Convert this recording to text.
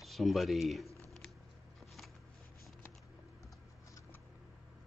Somebody.